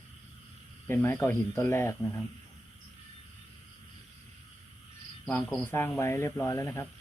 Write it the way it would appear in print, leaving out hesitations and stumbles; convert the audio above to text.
เป็นไม้ก่อหินต้นแรกนะครับ วางโครงสร้างไว้เรียบร้อยแล้วนะครับ